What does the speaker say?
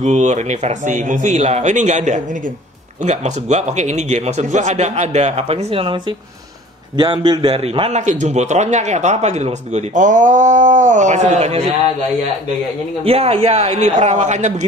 Ini versi movie lah. Oh, ini nggak ada. Ini game. Enggak, maksud gua, oke ini game. Maksud gua ada apanya sih namanya sih? Diambil dari mana kayak jumbotronnya kayak atau apa gitu loh maksud gua, Dit. Oh. Apa sih sebutannya sih? Ya, gayanya ini ngambil. Ya, ini perawakannya begini.